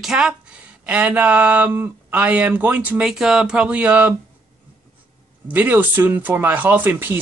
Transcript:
Cap, and I am going to make probably a video soon for my Hall of Fame.